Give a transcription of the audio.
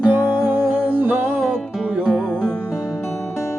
돈 없구요.